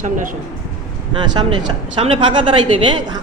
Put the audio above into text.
সামনে আসো। হ্যাঁ, সামনে সামনে ফাঁকা দাঁড়াইতে হবে।